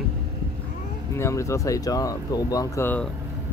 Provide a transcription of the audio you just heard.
Ne-am retras aici pe o bancă.